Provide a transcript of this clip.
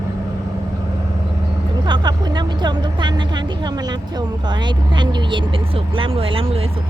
ผมขอขอบคุณท่านผู้ชมทุกท่านนะคะ ที่เข้ามารับชมขอให้ทุกท่านอยู่เย็นเป็นสุขร่ำรวยร่ำรวยสุข